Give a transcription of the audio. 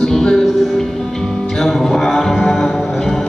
To live, tell me why.